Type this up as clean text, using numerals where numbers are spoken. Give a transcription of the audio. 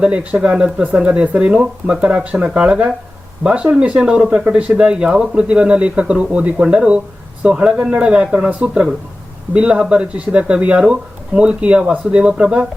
ಮೊದಲ ಯಕ್ಷಗಾನದ ಪ್ರಸಂಗದ ಹೆಸರೇನು? ಮಕರಾಕ್ಷನ ಕಾಳಗ. ಬಾಸೆಲ್ ಮಿಷನ್ ಅವರು ಪ್ರಕಟಿಸಿದ ಯಾವ ಕೃತಿಗಳನ್ನು ಲೇಖಕರು ಓದಿಕೊಂಡರು? ಸೊ ಹಳಗನ್ನಡ ವ್ಯಾಕರಣ ಸೂತ್ರಗಳು. ಬಿಲ್ಲ ಹಬ್ಬ ರಚಿಸಿದ ಕವಿ ಯಾರು? ಮೂಲ್ಕಿಯ ವಾಸುದೇವ ಪ್ರಭ.